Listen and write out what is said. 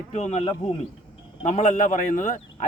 ഏറ്റവും നല്ല ഭൂമി. നമ്മളല്ല പറയുന്നത്.